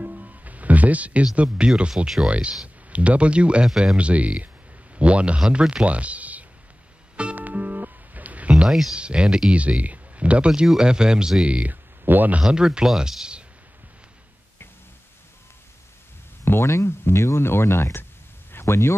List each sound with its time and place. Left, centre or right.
0.0 s music: right
1.3 s speech: right
7.3 s music: right
8.5 s speech: centre
8.9 s speech: centre
11.4 s speech: right
12.0 s speech: right
12.4 s speech: centre
16.6 s speech: left
17.0 s speech: left
18.5 s a sound: left